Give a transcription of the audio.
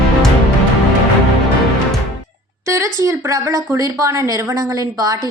திருச்சியில் பிரபல குளிர்பான நிறுவனங்களின் பாட்டில்